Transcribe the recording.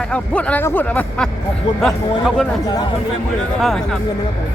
เอาพูดอะไรก็พูดเอามา ขอบคุณแฟนมวย ขอบคุณ ขอบคุณแฟนมวยด้วยครับ เงินนะครับผม